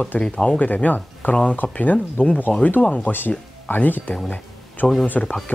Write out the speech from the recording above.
것들이 나오게 되면 그런 커피는 농부가 의도한 것이 아니기 때문에 좋은 점수를 받기